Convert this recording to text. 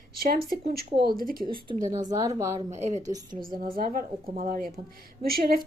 Şemsi Kunçkuoğlu dedi ki üstümde nazar var mı? Evet, üstünüzde nazar var, okumalar yapın. Müşerref.